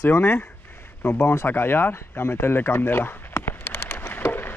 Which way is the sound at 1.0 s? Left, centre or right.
Left.